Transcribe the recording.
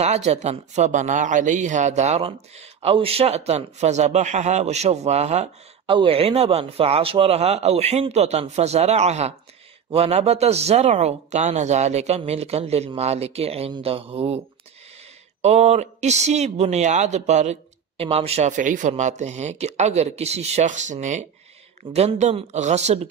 نعجة فبنى عليها دارا أو شاة فذبحها وشواها أو عنبا فعصرها أو حنطة فزرعها ونبت الزرع كان ذلك ملكا للمالك عنده۔ और इसी बुनियाद पर इमाम शाफ़िई फरमाते हैं कि अगर किसी शख्स ने गंदम गसब।